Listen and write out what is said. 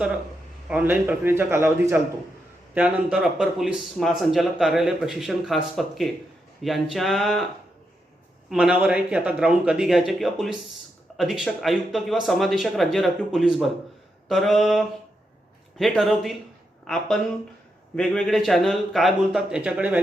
तर ऑनलाईन प्रक्रियेचा कालावधी चालतो. त्यानंतर अप्पर पोलीस महासंचालक कार्यालय, प्रशिक्षण खास पथके यांच्या मनावर आहे की आता ग्राउंड कधी घ्यायचे किंवा पोलीस अधीक्षक, आयुक्त किंवा समादेशक राज्य राखीव पोलीस बल तर हे ठरवतील. आपण वेगवेगळे चॅनल काय बोलतात याच्याकडे.